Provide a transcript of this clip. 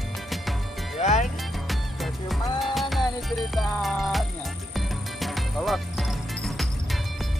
Ya ini bagaimana ini ceritanya? Tolong.